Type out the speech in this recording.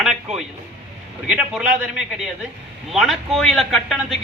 மணக்கோயில் அவர்கிட்ட பொருளாதாரமே கிடையாது. மணக்கோயிலை கட்டணத்துக்கு.